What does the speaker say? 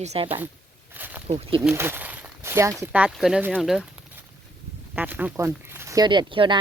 อยู่ไสบัด ผูกถิ่มอยู่ เดี๋ยวสิตัดก่อนเด้อพี่น้องเด้อ ตัดเอาก่อน เคี้ยวเดือดเคี้ยวได้